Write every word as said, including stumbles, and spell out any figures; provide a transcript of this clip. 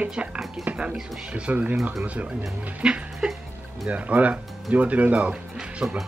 Aquí está mi sushi. Que solo tienen los que no se bañan, ¿no? Ya, ahora yo voy a tirar el dado. Sopla.